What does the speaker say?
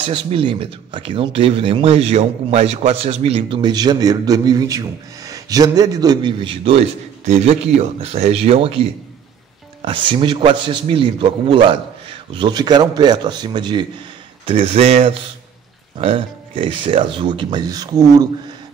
400 milímetros. Aqui não teve nenhuma região com mais de 400 milímetros no mês de janeiro de 2021. Janeiro de 2022 teve aqui, ó, nessa região aqui, acima de 400 milímetros acumulado. Os outros ficaram perto, acima de 300, né? Que é esse azul aqui mais escuro.